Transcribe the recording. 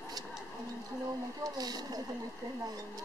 昨日も今日も一日に行ってんだもんね。